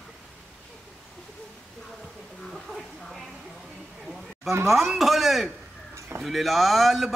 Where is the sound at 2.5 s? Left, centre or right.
Centre.